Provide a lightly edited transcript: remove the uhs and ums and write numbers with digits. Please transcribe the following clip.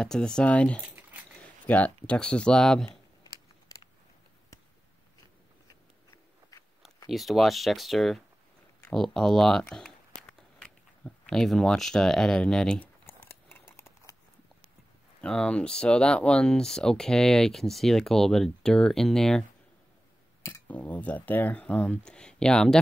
To the side, we've got Dexter's Lab. Used to watch Dexter a lot. I even watched Ed, Edd n Eddy. So that one's okay. I can see like a little bit of dirt in there. We'll move that there. Yeah, I'm definitely